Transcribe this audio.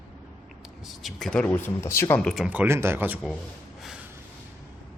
그래서 지금 기다리고 있습니다. 시간도 좀 걸린다 해가지고.